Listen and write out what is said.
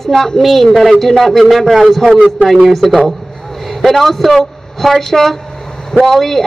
Not mean that I do not remember I was homeless 9 years ago. And also, Harsha, Wally,